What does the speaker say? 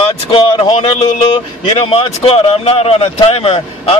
Mod Squad, Honolulu. You know, Mod Squad, I'm not on a timer.